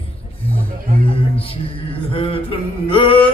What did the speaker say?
And she had